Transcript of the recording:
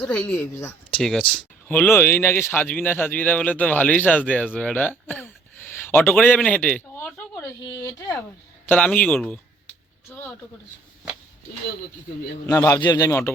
ঠিক আছে। হলো এই নাকি সাজবি না সাজবি না বলে তো ভালোই সাজতে আসবে। এটা অটো করে যাবি না হেঁটে? অটো করে হেঁটে আবার। তাহলে আমি কি করবো? অটো করে। না, ভাবছিলাম যে আমি অটো।